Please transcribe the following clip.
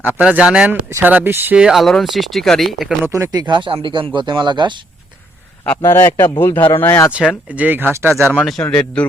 আপনারা জানেন সারা বিশ্বে আলোড়ন সৃষ্টিকারী একটা নতুন একটি ঘাস, আমেরিকান গুয়াতেমালা ঘাস। আপনারা একটা ভুল ধারণায় আছেন যে এই ঘাসটা জার্মানেশন রেট।